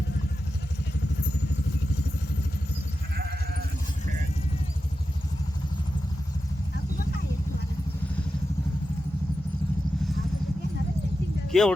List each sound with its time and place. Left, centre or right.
3.2 s goat: right
11.5 s speech: centre